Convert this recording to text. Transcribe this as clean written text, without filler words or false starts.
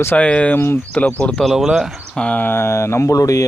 விவசாயத்தில் பொறுத்தளவில் நம்மளுடைய.